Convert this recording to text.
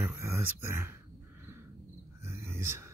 That's better. He's